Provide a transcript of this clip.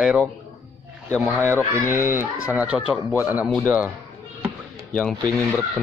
Aerox, Yamaha Aerox ini sangat cocok buat anak muda yang pengen.